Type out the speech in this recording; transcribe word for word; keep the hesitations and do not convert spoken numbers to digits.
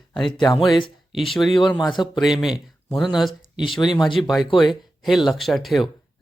आणि त्यामुळेच ईश्वरीवर माझं प्रेम आहे, म्हणूनच ईश्वरी माझी बायको आहे हे लक्षात ठेव.